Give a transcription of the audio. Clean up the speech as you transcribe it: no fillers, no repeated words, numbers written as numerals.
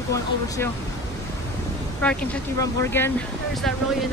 Going over to Ride Kentucky Rumbler again. There's that really